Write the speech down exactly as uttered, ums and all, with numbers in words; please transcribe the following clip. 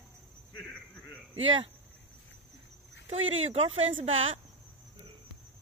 Yeah. Told you your girlfriend's back.